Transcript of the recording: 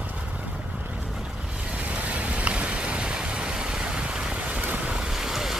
(no speech)